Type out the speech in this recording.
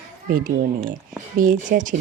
Video নিয়ে। বিয়ের যা ছিল।